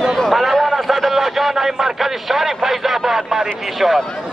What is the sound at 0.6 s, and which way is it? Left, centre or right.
A man's voice, centre.